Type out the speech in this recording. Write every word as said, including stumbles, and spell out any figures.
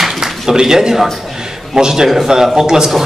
Dobrý deň. Môžete v potleskoch.